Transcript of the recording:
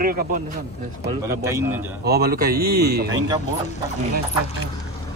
Real carbon this one. Yes, balut Balut kain aja. Oh, balut kain. Kain karbon. Nice, nice, nice.